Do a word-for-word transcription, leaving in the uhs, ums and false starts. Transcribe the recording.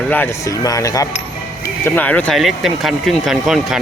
ราชสีมานะครับ จำหน่ายรถไถเล็กเต็มคันครึ่งคันค่อนคัน。